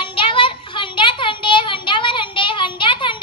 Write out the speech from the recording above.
हंड्यावर हंड्यात हंडे, हंड्यावर हंडे, हंड्यात हंडे.